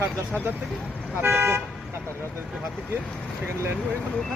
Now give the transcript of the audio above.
Sharjah থেকে তারপর দোহা, কাতার রাজধানী দোহাতে গিয়ে সেখানে ল্যান্ড হয়ে ওখানে।